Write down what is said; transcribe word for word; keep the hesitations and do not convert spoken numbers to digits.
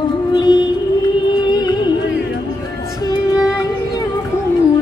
里，亲爱。